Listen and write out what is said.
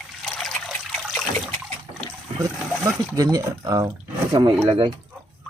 Bakit ganyan? Oh. Isa mo ilagay.